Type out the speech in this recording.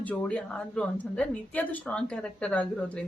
ಜೋಡಿ ಆದ್ರು ಅಂತಂದ್ರೆ ನಿತ್ಯದು ಸ್ಟ್ರಾಂಗ್ ಕ್ಯಾರೆಕ್ಟರ್ ಆಗಿರೋದ್ರಿಂದ.